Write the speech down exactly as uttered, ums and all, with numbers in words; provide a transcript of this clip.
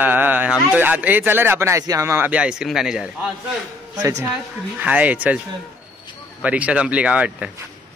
हम तो आत- ए चला रे, आपण आईस्क्रीम, हम अभी आईस्क्रीम खाने जा रहे. सच हाय, चल. परीक्षा संपली का वाटतं?